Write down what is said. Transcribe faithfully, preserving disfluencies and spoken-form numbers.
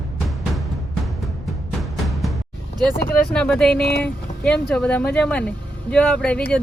જય શ્રી કૃષ્ણ બધાને, કેમ છો બધા, મજામાં ને? જો આપણે બીજો.